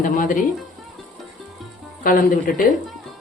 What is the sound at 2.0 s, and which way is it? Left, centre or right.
Speech, left.